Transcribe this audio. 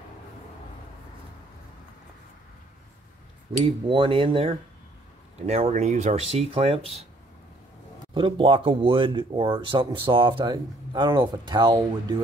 Leave one in there. And now we're going to use our C-clamps. Put a block of wood or something soft. I don't know if a towel would do